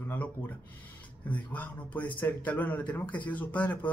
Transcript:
Una locura. Entonces, wow, no puede ser y tal. Bueno, le tenemos que decir a sus padres, puede